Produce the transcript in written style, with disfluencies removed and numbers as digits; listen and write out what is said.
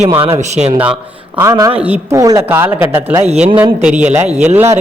முக்கியமான விஷயம்தான். ஆனால் இப்போ உள்ள காலகட்டத்தில் என்னன்னு தெரியலை, எல்லாருக்கும்.